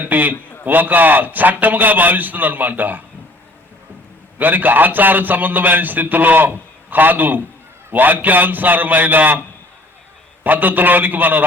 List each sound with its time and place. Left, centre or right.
0.0 s a man's voice: right
4.4 s a man's voice: right
10.4 s a man's voice: right